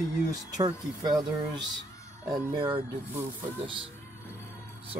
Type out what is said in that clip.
Use turkey feathers and Mer de Boeuf for this. So.